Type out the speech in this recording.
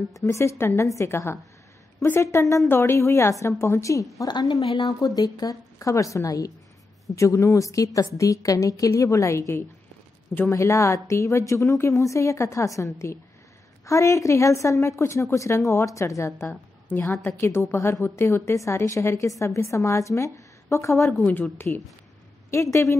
Mrs Tandon से कहा। Mrs Tandon दौड़ी हुई आश्रम पहुंची और अन्य महिलाओं को देखकर खबर सुनाई। जुगनू उसकी तस्दीक करने के लिए बुलाई गई। जो महिला आती वह जुगनू के मुंह से यह कथा सुनती। हर एक रिहर्सल में कुछ न कुछ रंग और चढ़ जाता। यहाँ तक कि दोपहर होते होते सारे शहर के सभ्य समाज में वह खबर गूंज उठी। एक देवी।